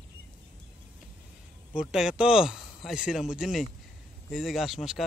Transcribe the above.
ভুট্টা তো আইছিলাম বুঝছেন নি, এই যে ঘাস মাস।